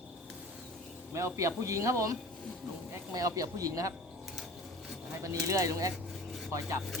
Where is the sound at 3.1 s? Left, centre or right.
Right.